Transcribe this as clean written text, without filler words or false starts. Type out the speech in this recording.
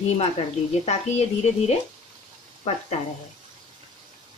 धीमा कर दीजिए ताकि ये धीरे धीरे पकता रहे।